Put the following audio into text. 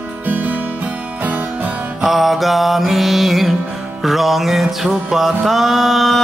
আগামীর রঙে ছোপাতা।